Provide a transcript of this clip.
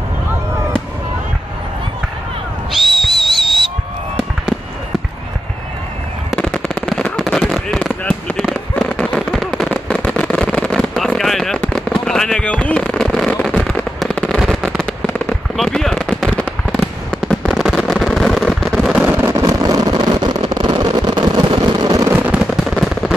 Das ist geil, ne? Allein der Geruch. Mal Bier.